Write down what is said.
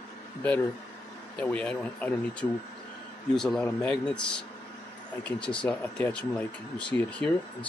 Better that way. I don't need to use a lot of magnets. I can just attach them like you see it here. And